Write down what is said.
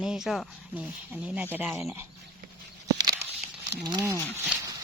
นี่ก็นี่ อันนี้น่าจะได้แล้วเนี่ย